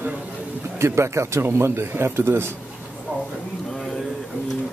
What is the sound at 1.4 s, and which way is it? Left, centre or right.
Speech, right.